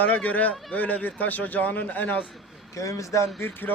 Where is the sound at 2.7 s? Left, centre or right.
Left.